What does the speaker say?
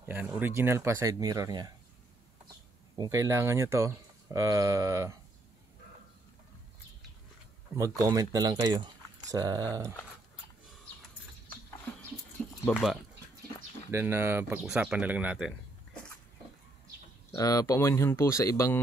Yan, original pa side mirror niya. Kung kailangan nyo to, mag-comment na lang kayo sa baba. Then pag-usapan na lang natin. Paumanhin po sa ibang